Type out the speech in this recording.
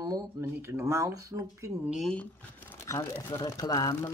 Mond, maar niet een normale snoepje, nee. Gaan we even reclame.